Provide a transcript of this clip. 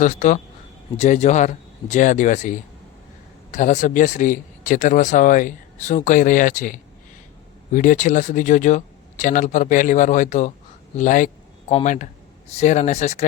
દોસ્તો, જય જોહાર, જય આદિવાસી. ધારાસભ્ય શ્રી ચૈતર વસાવાએ શું કહી રહ્યા છે, વિડીયો છેલ્લા સુધી જોજો. ચેનલ પર પહેલી વાર હોય તો like, comment, share અને સબસ્ક્રાઈબ.